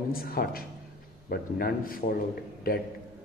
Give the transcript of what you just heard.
Hut, but none followed dead.